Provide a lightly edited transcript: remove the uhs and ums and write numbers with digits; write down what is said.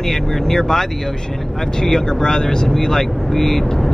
And we were nearby the ocean. I have two younger brothers, and we